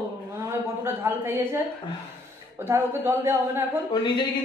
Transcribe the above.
মানে আমার কতটা ঝাল খাইয়েছে। ও ঝাল, ওকে জল দেওয়া হবে না এখন। ও নিজেই।